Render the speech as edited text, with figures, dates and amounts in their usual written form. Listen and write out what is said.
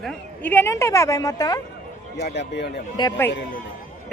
ఇవి ఎన్ని ఉంటాయి బాబాయ్ మొత్తం? 70. 70.